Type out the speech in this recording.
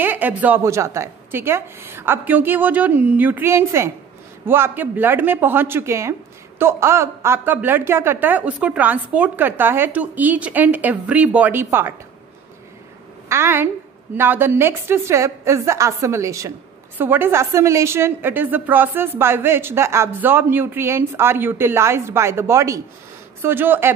Absorb हो जाता है, ठीक है। अब क्योंकि वो जो न्यूट्रिएंट्स हैं वो आपके ब्लड में पहुंच चुके हैं, तो अब आपका ब्लड क्या करता है, उसको ट्रांसपोर्ट करता है to each and every body part. And now the next step is the assimilation. So what is assimilation? It is the process by which the absorbed nutrients are utilized by the body. So जो